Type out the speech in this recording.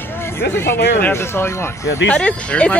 This is hilarious. You can have this all you want. Yeah, these, There's my